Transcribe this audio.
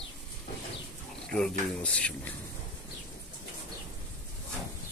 Gördüyünüz kimi.